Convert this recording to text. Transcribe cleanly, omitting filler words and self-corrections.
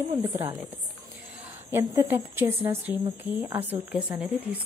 ముందుకు రాలేదు. ఎంత టెంప్ట్ చేసినా శ్రీముఖి ఆ సూట్ కేసు అనేది.